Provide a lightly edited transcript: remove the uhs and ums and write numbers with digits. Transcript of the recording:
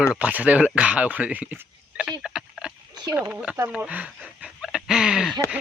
পাছাতে বলে ঘা করে দিয়েছে। কি অবস্থা মোর।